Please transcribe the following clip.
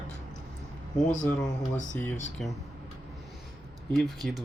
Озеро Голосіївське і вхід.